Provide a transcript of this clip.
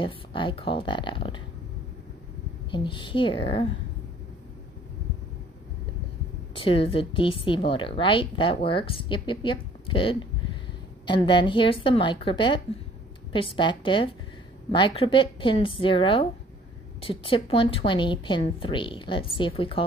If I call that out in here to the DC motor, right? That works. Yep, yep, yep. Good. And then here's the microbit perspective. Microbit pin 0 to tip 120 pin 3. Let's see if we call